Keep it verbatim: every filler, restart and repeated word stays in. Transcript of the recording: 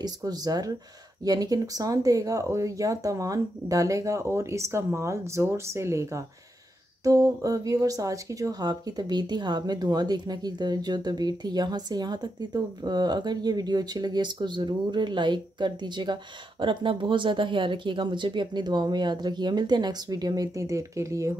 इसको ज़र यानी कि नुकसान देगा और या तवान डालेगा और इसका माल ज़ोर से लेगा। तो व्यूअर्स, आज की जो ख्वाब की तबीर थी, ख्वाब में धुआं देखना की जो तबीर थी यहाँ से यहाँ तक थी। तो अगर ये वीडियो अच्छी लगी इसको ज़रूर लाइक कर दीजिएगा और अपना बहुत ज़्यादा ख्याल रखिएगा। मुझे भी अपनी दुआओं में याद रखिएगा। मिलते हैं नेक्स्ट वीडियो में, इतनी देर के लिए।